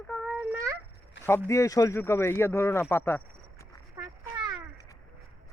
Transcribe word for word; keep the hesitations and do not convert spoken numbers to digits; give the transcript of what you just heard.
সব দিয়ে শোল চুলকাবে, ইয়ে ধরো না পাতা। পাতা।